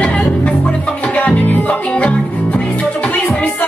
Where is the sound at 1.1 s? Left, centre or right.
Left.